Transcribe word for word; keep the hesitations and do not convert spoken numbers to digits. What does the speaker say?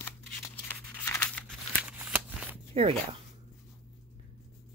Here we go.